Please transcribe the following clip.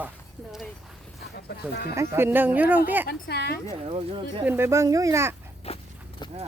ไปขึ้นเดิงอยู่น้องเตี้ย ขึ้นไปเบิ่งอยู่อีละ